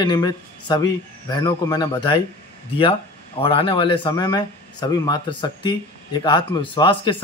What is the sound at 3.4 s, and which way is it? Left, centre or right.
Speech, centre.